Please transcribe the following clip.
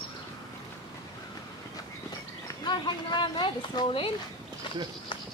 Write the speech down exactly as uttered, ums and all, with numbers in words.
No hanging around there this morning.